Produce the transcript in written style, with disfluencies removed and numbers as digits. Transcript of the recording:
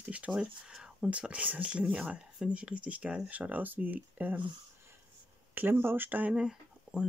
Richtig toll. Und zwar dieses Lineal. Finde ich richtig geil. Schaut aus wie Klemmbausteine. Und